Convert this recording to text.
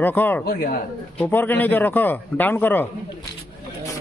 ରଖ। ଉପରକେ ନେଇ ରଖ, ଡାଉନ କର।